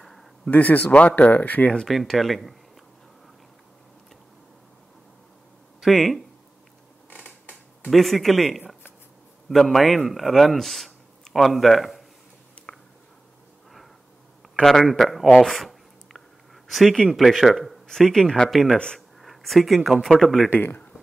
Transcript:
This is what she has been telling. See, basically, the mind runs on the current of seeking pleasure, seeking happiness, seeking comfortability.